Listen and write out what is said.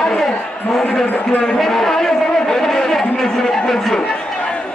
மாடுகள். சிறப்பு பரிசு.